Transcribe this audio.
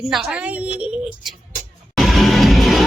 Night.